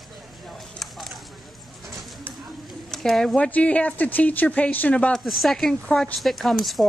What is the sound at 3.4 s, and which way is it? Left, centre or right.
Speech, centre.